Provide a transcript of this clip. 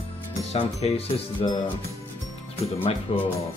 In some cases, through the micro